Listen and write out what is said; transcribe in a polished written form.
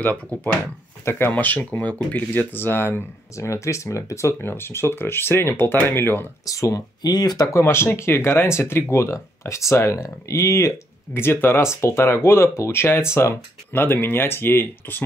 Когда покупаем. Такая машинку мы ее купили где-то за 1 300 000, 1 500 000, 1 800 000, короче, в среднем 1,5 миллиона сумма. И в такой машинке гарантия 3 года официальная. И где-то раз в 1,5 года, получается, надо менять ей ту.